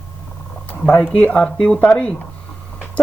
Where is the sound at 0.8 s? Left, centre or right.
Centre.